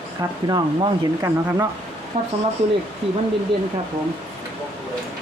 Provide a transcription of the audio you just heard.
ครับพี่น้องมองเห็นกันเนาะครับเนาะครับสำหรับตัวเลขที่มันเด่นๆครับผม